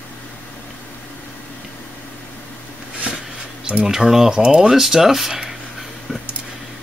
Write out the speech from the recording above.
So I'm going to turn off all this stuff.